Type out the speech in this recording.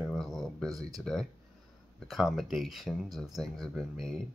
It was a little busy today. Accommodations of things have been made.